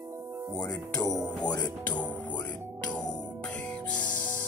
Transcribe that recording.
What it do, what it do, what it do, peeps.